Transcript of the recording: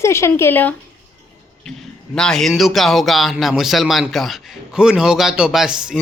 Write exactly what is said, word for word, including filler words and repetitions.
Session केलं. ना हिंदू का होगा, ना मुसलमान का, खून होगा तो बस.